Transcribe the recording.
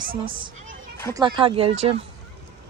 Mısınız? Mutlaka geleceğim.